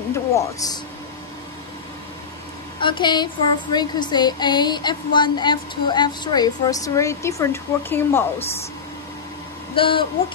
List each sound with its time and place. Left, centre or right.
0.1 s speech: centre
2.8 s speech: centre
9.8 s speech: centre